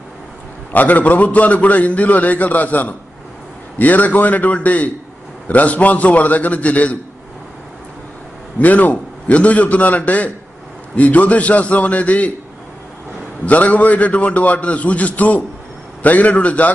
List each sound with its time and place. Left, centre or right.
0.7 s a man's voice: left
8.5 s a man's voice: left
13.5 s a man's voice: left